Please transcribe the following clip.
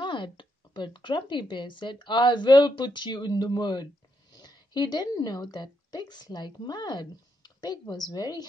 Mud. But Grumpy Bear said, "I will put you in the mud." He didn't know that pigs like mud. Pig was very